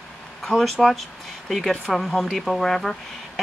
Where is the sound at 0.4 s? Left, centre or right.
Centre.